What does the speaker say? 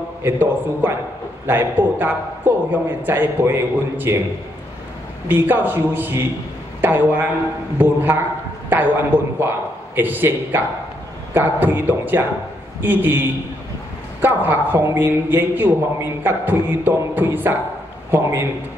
的图书馆来报答故乡的栽培的恩情。李教授是台湾文学、台湾文化的先觉佮推动者，伊伫教学方面、研究方面、佮推动推捒方面。